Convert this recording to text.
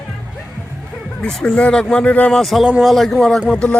বিসমিল্লাহির রহমানির রহিম। আসসালামু আলাইকুম রহমতুল্লাহ।